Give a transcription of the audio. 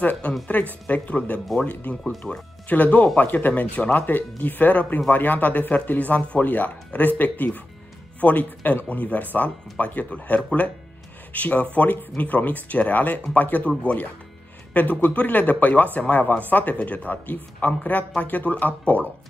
Întreg spectrul de boli din cultură. Cele două pachete menționate diferă prin varianta de fertilizant foliar, respectiv Folic N Universal în pachetul Hercule și Folic Micromix Cereale în pachetul Goliat. Pentru culturile de păioase mai avansate vegetativ am creat pachetul Apollo.